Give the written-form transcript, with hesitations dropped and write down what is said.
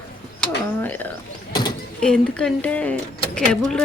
ఎందుకంటే కేబుల్.